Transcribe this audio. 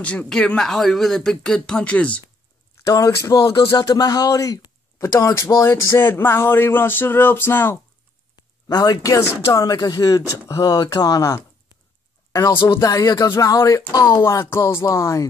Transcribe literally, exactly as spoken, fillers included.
Give Matt Hardy really big good punches. Donald Explorer goes after Matt Hardy. But Donald Explorer hits his head. Matt Hardy runs to the ropes now. Matt Hardy gives Dominic a huge hurricane. And also with that, here comes Matt Hardy. Oh, what a clothesline.